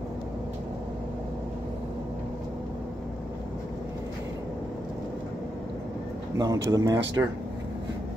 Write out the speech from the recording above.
Now into the master.